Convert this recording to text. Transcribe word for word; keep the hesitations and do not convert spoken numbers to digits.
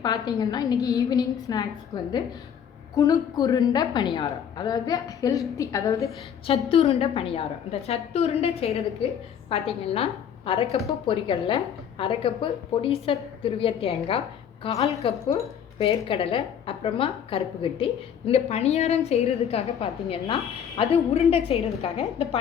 பார்த்தீங்கன்னா இன்றைக்கி ஈவினிங் ஸ்நாக்ஸ்க்கு வந்து குணுக்குருண்டை பணியாரம், அதாவது ஹெல்த்தி, அதாவது சத்துருண்டை பணியாரம். இந்த சத்துருண்டை செய்கிறதுக்கு பார்த்திங்கன்னா அரை கப்பு பொரிக்கடலை, அரை கப்பு பொடிச துருவிய தேங்காய், கால் கப்பு வேர்க்கடலை, அப்புறமா கருப்பு கட்டி. இந்த பணியாரம் செய்கிறதுக்காக பார்த்திங்கன்னா அது உருண்டை செய்கிறதுக்காக இந்த.